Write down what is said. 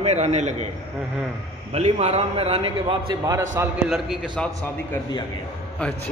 में रहने लगे। बली महाराम में रहने के बाद से 12 साल के लड़की के साथ शादी कर दिया गया। अच्छा।